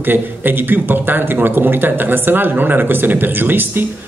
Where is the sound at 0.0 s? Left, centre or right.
Right.